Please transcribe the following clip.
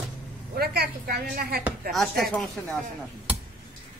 ওরা কাটুক, আমি না হাঁটিতে। আচ্ছা, সমস্যা নেই, আসেন আপনি।